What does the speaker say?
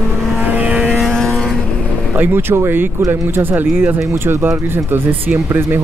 Hay mucho vehículo, hay muchas salidas, hay muchos barrios, entonces siempre es mejor.